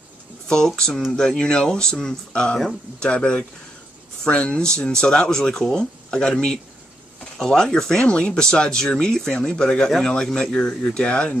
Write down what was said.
Folks and that you know, some diabetic friends, and so that was really cool. I got to meet a lot of your family besides your immediate family, but I got, you know, like met your dad.